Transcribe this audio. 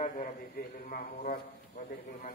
Bi fi'lil ma'murat wa tarkil.